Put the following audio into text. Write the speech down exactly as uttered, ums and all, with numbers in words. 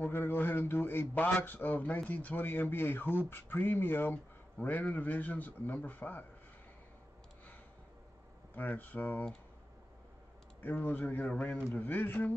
We're gonna go ahead and do a box of nineteen twenty N B A Hoops Premium Random Divisions number five. All right, so everyone's gonna get a random division.